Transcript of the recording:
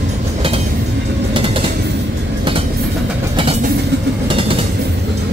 (no speech)